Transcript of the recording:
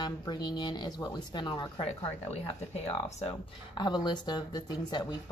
Bringing in is what we spend on our credit card that we have to pay off. So I have a list of the things that we've